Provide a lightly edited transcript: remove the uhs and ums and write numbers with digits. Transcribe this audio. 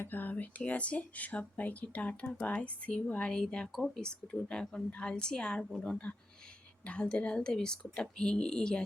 দেখা হবে, ঠিক আছে? সবাইকে tata, by, C U. আর এই দেখো বিস্কুটগুলো এখন ঢালছি, আর বলো না, ঢালতে ঢালতে বিস্কুটটা ভেঙেই গেছে।